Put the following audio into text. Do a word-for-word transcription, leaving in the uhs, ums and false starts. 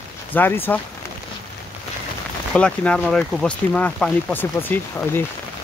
जारी छ। खोला किनारमा रहेको बस्तीमा पानी पसेपछि अहिले।